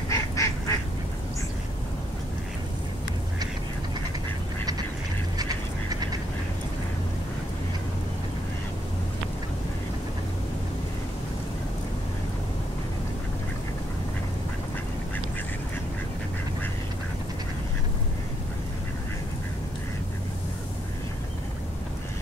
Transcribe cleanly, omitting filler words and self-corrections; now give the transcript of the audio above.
(no speech)